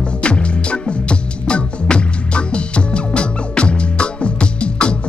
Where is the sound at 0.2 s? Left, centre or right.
Left.